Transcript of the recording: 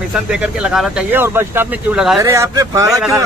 Permission देकर के लगाना चाहिए और बस स्टॉप में क्यों लगाया? अरे आपने फाड़ा क्यों?